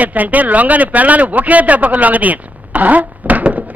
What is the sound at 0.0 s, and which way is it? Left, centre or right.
A man's voice, right.